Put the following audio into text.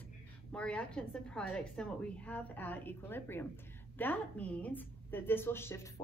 More reactants than products than what we have at equilibrium. That means that this will shift forward.